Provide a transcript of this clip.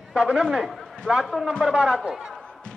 शबनम ने platoon number 12 को।